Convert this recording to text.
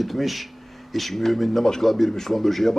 Gitmiş. Hiç mümin namaz kılan bir Müslüman böyle şey yapar.